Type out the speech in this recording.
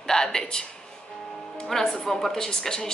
Da, deci, vreau să vă împărtășesc așa.